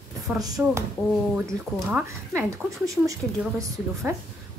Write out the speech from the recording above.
فرشوه ودلكوها، ما عندكمش ماشي مشكل ديروا غير السلوفات.